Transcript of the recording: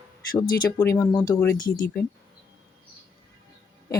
সবজিটা পরিমাণ মতো করে দিয়ে দিবেন।